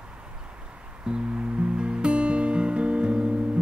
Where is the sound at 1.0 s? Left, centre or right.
Right.